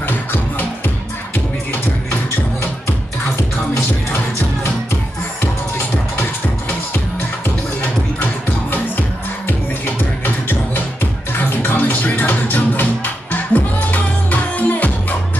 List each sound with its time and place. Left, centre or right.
0.0 s music: left
6.9 s music: left